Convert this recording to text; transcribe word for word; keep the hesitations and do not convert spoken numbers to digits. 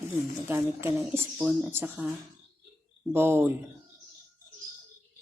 Yun, gagamit ka ng spoon at saka bowl.